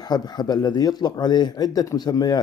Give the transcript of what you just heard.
الحبحب الذي يطلق عليه عدة مسميات.